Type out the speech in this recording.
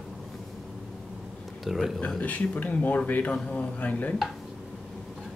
The right one. Is she putting more weight on her hind leg?